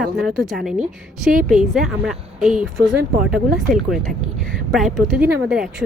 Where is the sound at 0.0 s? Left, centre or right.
Centre.